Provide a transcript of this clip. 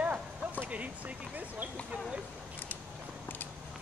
That was like a heat-seeking missile. I couldn't get away from it.